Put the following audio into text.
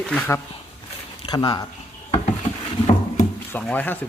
นะครับ ขนาด 250